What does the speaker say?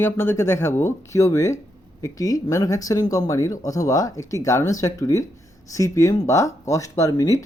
আমি আপনাদেরকে দেখাবো কীভাবে একটি ম্যানুফ্যাকচারিং কোম্পানির অথবা একটি গার্মেন্টস ফ্যাক্টরির সিপিএম বা cost per minute.